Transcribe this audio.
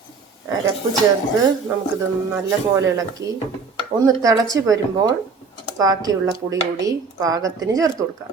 അരപ്പ് ചേർത്ത് നമുക്കിതൊന്ന് നല്ല പോലെ ഇളക്കി ഒന്ന് തിളച്ച് വരുമ്പോൾ ബാക്കിയുള്ള പുളി കൂടി പാകത്തിന് ചേർത്ത് കൊടുക്കാം.